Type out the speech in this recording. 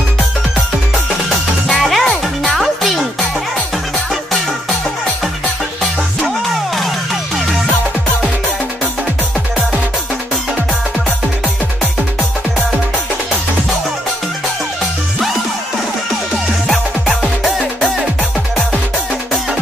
Naras Now Singh.